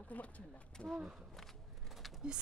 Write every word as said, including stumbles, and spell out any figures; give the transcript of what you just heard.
困っちゃうんだ。